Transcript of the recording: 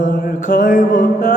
Kaybolan.